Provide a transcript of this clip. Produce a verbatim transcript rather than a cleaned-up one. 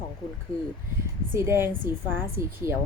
ของคุณคือ สีแดง สีฟ้า สีเขียว